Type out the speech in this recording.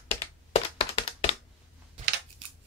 (no speech)